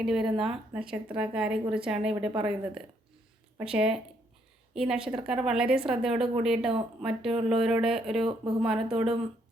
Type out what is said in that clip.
വരുന്ന നക്ഷത്രക്കാരെ കുറിച്ചാണ് ഇവിടെ പറയുന്നത്. പക്ഷേ ഈ നക്ഷത്രക്കാർ വളരെ ശ്രദ്ധയോട് കൂടിയിട്ട് മറ്റുള്ളവരോട് ഒരു ബഹുമാനത്തോടും.